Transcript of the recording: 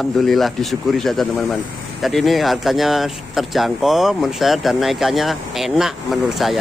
Alhamdulillah, disyukuri saja teman-teman. Jadi ini harganya terjangkau menurut saya dan naikannya enak menurut saya.